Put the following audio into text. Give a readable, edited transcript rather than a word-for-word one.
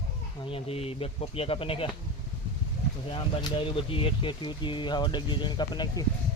અહીંયાથી બે પપિયા કાપી નાખ્યા. પછી આંબાની ડાયરી બધી હેઠી હેઠી હતી, હા, અડગી જઈને કાપી નાખી.